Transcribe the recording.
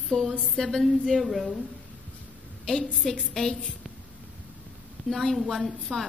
470-868-915.